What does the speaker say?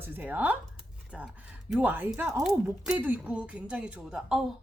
주세요. 자, 요 아이가 목대도 있고 굉장히 좋다.